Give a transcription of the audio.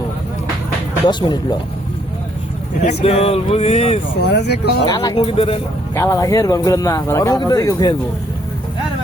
10 minute লো। বুঝিস মুখে ধরেন। কালা খেলবো আমি বললাম না, কালা খেলবো।